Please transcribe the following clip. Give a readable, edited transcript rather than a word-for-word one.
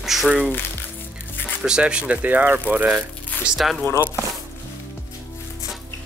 True perception that they are, but we stand one up.